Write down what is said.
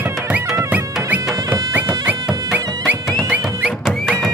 (no speech)